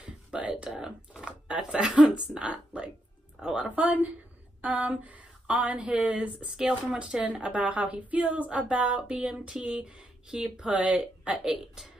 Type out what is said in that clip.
But that sounds not like a lot of fun. On his scale from 1 to 10 about how he feels about BMT, he put a 8.